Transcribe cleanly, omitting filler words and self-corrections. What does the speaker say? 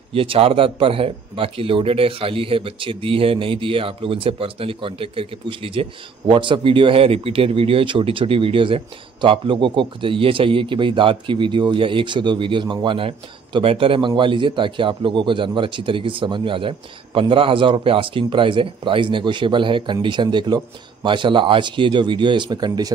ये चार दांत पर है, बाकी लोडेड है, खाली है, बच्चे दी है नहीं दी है, आप लोग उनसे पर्सनली कांटेक्ट करके पूछ लीजिए। व्हाट्सअप वीडियो है, रिपीटेड वीडियो है, छोटी छोटी वीडियोज़ है। तो आप लोगों को ये चाहिए कि भाई दांत की वीडियो या एक से दो वीडियोज़ मंगवाना है तो बेहतर है मंगवा लीजिए, ताकि आप लोगों को जानवर अच्छी तरीके से समझ में आ जाए। 15,000 रुपये आस्किंग प्राइस है, प्राइस नेगोशिएबल है। कंडीशन देख लो माशाल्लाह, आज की ये जो वीडियो है इसमें कंडीशन।